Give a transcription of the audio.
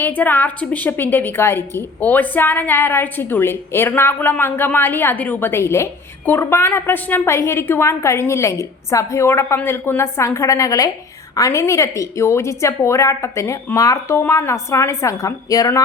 Major arch ബിഷപ്പിന്റെ വികാരിക്ക് ഓശാന ഞായറാഴ്ചയ്ക്കുള്ളിൽ എറണാകുളം അങ്കമാലി അതിരൂപതയിലെ കുർബാന പ്രശ്നം പരിഹരിക്കുവാൻ കഴിഞ്ഞില്ലെങ്കിൽ സഭയോടൊപ്പം നിൽക്കുന്ന സംഘടനകളെ അണിനിരത്തി യോജിച്ച പോരാട്ടത്തിന് മാർത്തോമാ നസ്രാണി സംഘം.